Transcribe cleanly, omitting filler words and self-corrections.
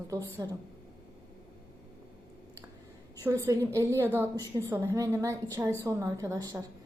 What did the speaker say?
Dostlarım. Şöyle söyleyeyim, 50 ya da 60 gün sonra, hemen hemen 2 ay sonra arkadaşlar.